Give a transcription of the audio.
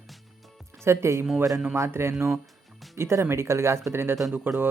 ಸತ್ಯ ಈ ಮೂವರನ್ನು ಮಾತ್ರೆಯನ್ನು ಇತರ ಮೆಡಿಕಲ್ಗೆ ಆಸ್ಪತ್ರೆಯಿಂದ ತಂದು ಕೊಡುವ.